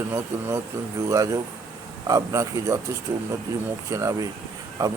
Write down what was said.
নতুন নতুন যোগাযোগ আপনাকে যথেষ্ট উন্নতির মুখ চেনাবে।